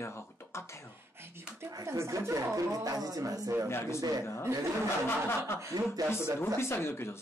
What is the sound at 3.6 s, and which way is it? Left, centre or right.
Speech, left.